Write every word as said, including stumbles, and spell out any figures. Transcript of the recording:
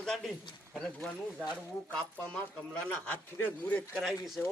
જાડી હરગવાનું ઝાડવું કાપવામાં કમલાના હાથથી જ મુહૂર્ત કરાવી છે.